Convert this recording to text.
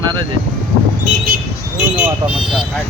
आहे. हो, आता मग काय.